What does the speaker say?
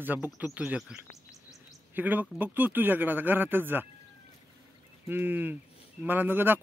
जा, बघतो तुझ्याकडे. इकडे बघ, बघतो तुझ्याकडे. आता घरातच जा. मला नको दाखवू.